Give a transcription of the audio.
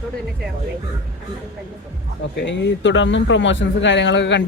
തന്നെ ചേർത്ത് വയ്ക്കുന്നു. ഓക്കെ, ഈ തുടർന്നും പ്രൊമോഷൻസ് കാര്യങ്ങളൊക്കെ.